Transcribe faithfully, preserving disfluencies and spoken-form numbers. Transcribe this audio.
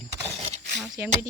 เอาเสียมดี